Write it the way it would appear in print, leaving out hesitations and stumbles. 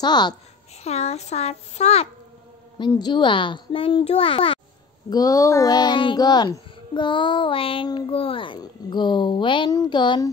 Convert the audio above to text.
Sold. Sell, sold, sold. Menjual. Menjual. Go, went, gone. Go, went, gone. Go, went, gone.